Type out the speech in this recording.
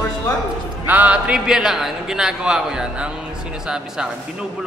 Trivia lang, nung ginagawa ko yan, ang sinasabi sa akin, binubulong.